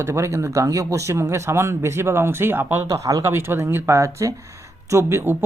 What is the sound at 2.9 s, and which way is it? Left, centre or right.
Speech, right.